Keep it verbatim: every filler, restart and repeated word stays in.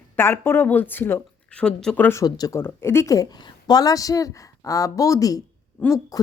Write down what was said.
তারপরও বলছিল সহ্য করো সহ্য করো। এদিকে পলাশের বৌদি মুখ।